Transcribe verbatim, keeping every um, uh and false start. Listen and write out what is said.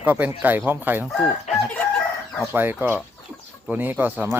ก็เป็นไก่พร้อมไข่ทั้งคู่นะครับ เอาไปก็ ตัวนี้ก็สามารถ